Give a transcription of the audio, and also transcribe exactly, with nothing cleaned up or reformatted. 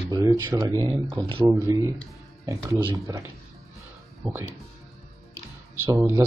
Temperature again, Control V and closing bracket. Okay, so let's.